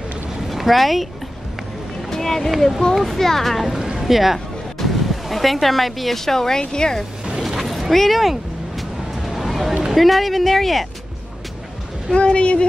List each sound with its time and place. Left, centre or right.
0.5 s speech: centre
2.0 s a sound: centre
2.9 s a child's voice: centre
3.5 s speech: centre
3.9 s music: centre
6.1 s a child's voice: centre
6.6 s speech: left
7.4 s a sound: centre
7.9 s a child's voice: centre
8.2 s a sound: centre
9.9 s speech: centre
12.2 s speech: left